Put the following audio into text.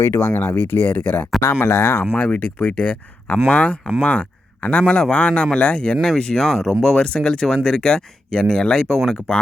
போயிட்டு வாங்க, நான் வீட்லேயே இருக்கிறேன். அண்ணாமலை அம்மா வீட்டுக்கு போயிட்டு, அம்மா அம்மா அண்ணாமலை வா அண்ணாமலை, என்ன விஷயம், ரொம்ப வருஷம் கழித்து வந்திருக்க, என்னையெல்லாம் இப்போ உனக்கு.